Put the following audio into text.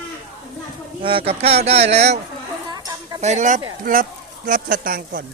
กับข้าวได้แล้ว ไปรับสตางค์ก่อน